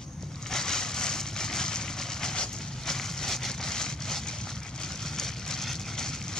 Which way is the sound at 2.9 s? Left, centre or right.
Centre.